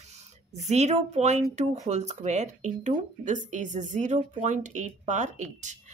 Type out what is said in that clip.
0.2 whole square into this is 0.8 power 8.